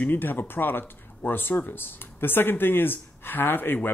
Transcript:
You need to have a product or a service. The second thing is have a